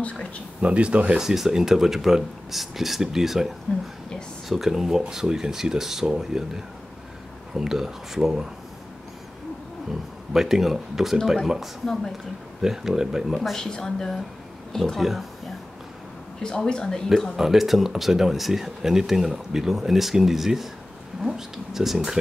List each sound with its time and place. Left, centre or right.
0.6 s speech: right
1.2 s speech: centre
10.3 s speech: centre
11.8 s speech: centre
12.6 s speech: centre
13.4 s speech: centre
15.0 s speech: centre
16.4 s speech: centre
17.4 s speech: centre